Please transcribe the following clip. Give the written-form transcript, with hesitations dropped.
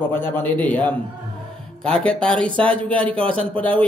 Pokoknya Bang Dede ya. Kakek Tarisa juga di kawasan Pedawi.